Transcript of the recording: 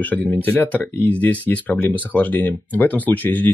лишь один вентилятор, и здесь есть проблемы с охлаждением. В этом случае HD